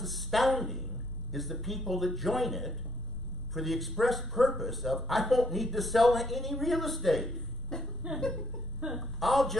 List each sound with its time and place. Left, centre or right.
0.0 s a sound: centre
1.3 s a man's voice: centre
7.7 s speech: centre
9.0 s a man's voice: centre